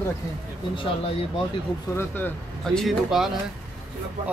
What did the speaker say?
रखें इंशाल्लाह। ये बहुत ही खूबसूरत अच्छी दुकान है।